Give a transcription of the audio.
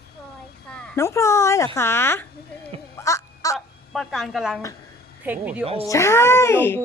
พลอยค่ะ น้องพลอยเหรอคะ ป้าการกำลัง take วิดีโอ ใช่